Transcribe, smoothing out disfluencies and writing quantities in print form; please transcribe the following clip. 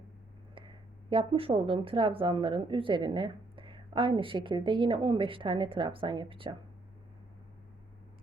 Yapmış olduğum trabzanların üzerine aynı şekilde yine 15 tane trabzan yapacağım.